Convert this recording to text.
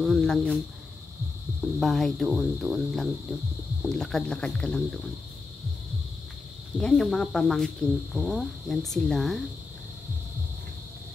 Doon lang yung bahay doon, doon lang, maglakad-lakad ka lang doon. Yan yung mga pamangkin ko. Yan sila.